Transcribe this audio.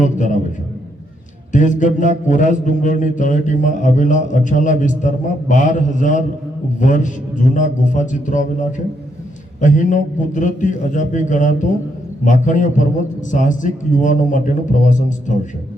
ધરાવે છે. તેજગઢના કોરાજ ડુંગરની તળેટીમાં આવેલા અછાલા વિસ્તારમાં 12,000 વર્ષ જૂના ગુફા ચિત્રો આવેલા છે. અહીંનો કુદરતી અજાયબી ગણાતો માખણીયો પર્વત સાહસિક યુવાનો માટેનું પ્રવાસન સ્થળ છે.